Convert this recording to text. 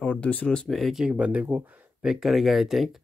और दूसरे उसमें एक एक बंदे को पैक करेगा I think.